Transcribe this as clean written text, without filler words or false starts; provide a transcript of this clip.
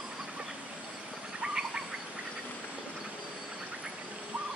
(no speech)